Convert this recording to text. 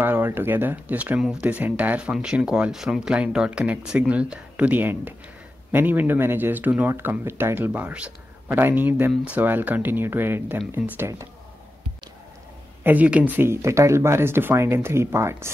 Bar altogether, just remove this entire function call from client.connectSignal to the end. Many window managers do not come with title bars, but I need them, so I'll continue to edit them instead. As you can see, the title bar is defined in three parts.